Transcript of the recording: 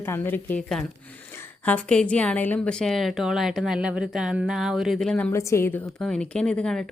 തന്നൊരു കേക്കാണ്. 1/2 kg ആണേലും പക്ഷേ ടോളായിട്ട് നല്ല അവർ തന്ന ആ ഒരു ഇതിൽ നമ്മൾ ചെയ്തു. അപ്പം എനിക്ക് തന്നെ ഇത് കണ്ടിട്ട്.